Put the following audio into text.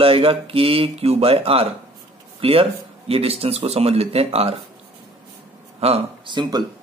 आएगा K Q by R। Clear? ये distance को समझ लेते हैं आर। हाँ, सिंपल।